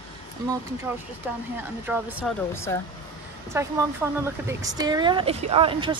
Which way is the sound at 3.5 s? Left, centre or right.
Centre.